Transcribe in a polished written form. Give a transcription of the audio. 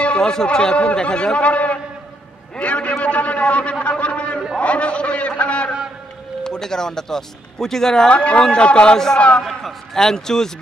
Toss হচ্ছে এখন, দেখা যাক। Putigara on the toss. Putigara won the toss and choose.